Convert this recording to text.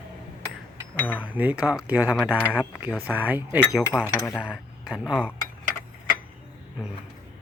นี้ก็เกลียวธรรมดาครับ เกลียวซ้าย เอ้ยเกลียวขวาธรรมดา ขันออก